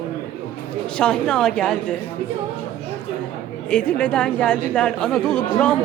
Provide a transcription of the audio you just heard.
Şahin Ağa geldi. Edirne'den geldiler. Anadolu buram.